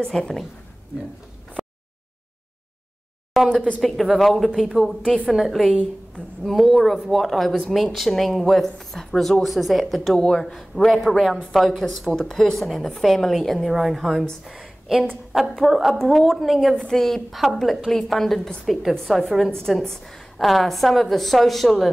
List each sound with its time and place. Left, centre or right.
0.0 s a woman's voice: centre
3.4 s speech: centre
5.0 s a woman's voice: centre
5.3 s speech: centre
10.1 s a woman's voice: centre
14.4 s a sound: centre
15.6 s speech: centre
16.7 s speech: centre